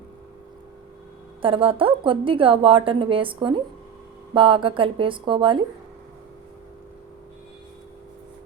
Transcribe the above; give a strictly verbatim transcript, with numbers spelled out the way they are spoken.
తర్వాత కొద్దిగా వాటర్ను వేసుకొని బాగా కలిపేసుకోవాలి.